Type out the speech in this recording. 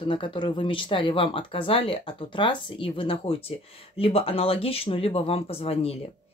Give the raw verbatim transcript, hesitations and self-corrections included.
На которую вы мечтали, вам отказали, а тут раз, и вы находите либо аналогичную, либо вам позвонили.